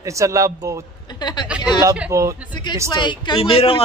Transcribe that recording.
It's a love boat. Yeah. Love boat. It's a good way. Go work on a